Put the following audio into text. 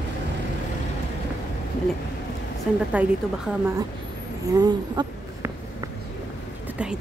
Dali. Saan ba tayo dito? Baka ma... Ayan. Up. Dito tayo.